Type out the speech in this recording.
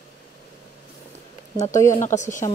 Natuyo na kasi siya.